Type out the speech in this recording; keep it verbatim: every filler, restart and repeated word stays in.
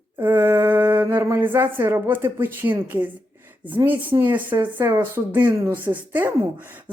Е, нормалізацію роботи печінки, зміцнює серцево-судинну систему.